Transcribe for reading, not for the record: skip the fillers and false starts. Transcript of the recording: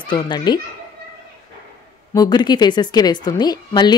ఉందండి. ముగ్గురికి ఫేసెస్కి వేస్తుంది. మళ్ళీ.